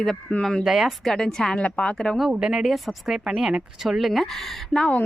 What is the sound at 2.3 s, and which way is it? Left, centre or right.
Speech, right.